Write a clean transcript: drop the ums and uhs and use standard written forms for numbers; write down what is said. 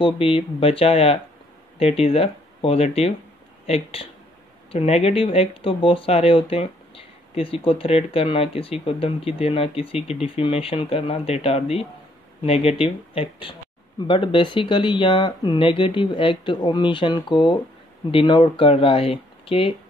को भी बचाया, that is a positive act. तो नेगेटिव एक्ट तो बहुत सारे होते हैं, किसी को थ्रेट करना, किसी को धमकी देना, किसी की डिफेमेशन करना, that are the negative act. But basically यहाँ negative act omission को डिनोट कर रहा है कि।